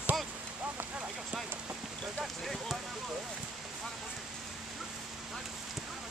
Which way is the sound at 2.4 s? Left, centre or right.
Centre.